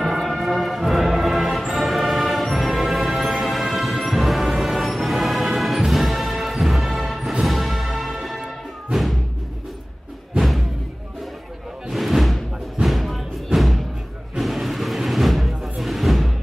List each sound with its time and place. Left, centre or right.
0.0 s music: centre
11.9 s music: centre